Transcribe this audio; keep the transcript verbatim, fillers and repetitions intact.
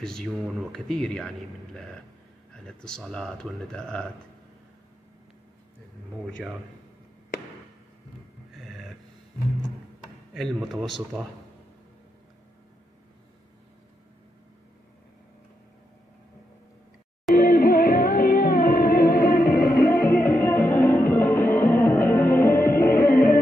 التلفزيون وكثير يعني من الاتصالات والنداءات. الموجة المتوسطة.